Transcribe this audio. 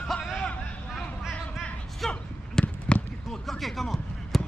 Good. Okay, come on.